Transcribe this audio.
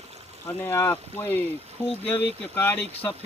અને આ કોઈ ફૂગ એવી કે કાળી કે સફેદ.